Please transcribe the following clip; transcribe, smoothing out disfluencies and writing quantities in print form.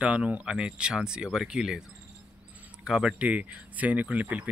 ఉంటాను అనే ఛాన్స్ ఎవరికీ లేదు. కాబట్టి సైనికుల్ని పిలిపి.